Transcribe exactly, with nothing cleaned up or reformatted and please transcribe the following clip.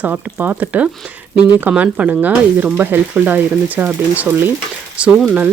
சாப்பிட்டு பார்த்துட்டு நீங்கள் கமெண்ட் பண்ணுங்கள், இது ரொம்ப ஹெல்ப்ஃபுல்லாக இருந்துச்சு அப்படின்னு சொல்லி. ஸோ நல்ல.